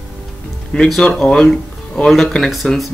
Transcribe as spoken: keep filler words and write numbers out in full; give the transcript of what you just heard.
Make sure all, all the connections.